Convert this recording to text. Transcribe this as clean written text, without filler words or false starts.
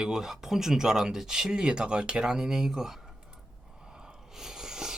이거 폰주인 줄 알았는데 칠리에다가 계란이네 이거.